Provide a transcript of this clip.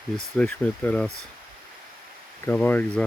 Jesteśmy teraz kawałek za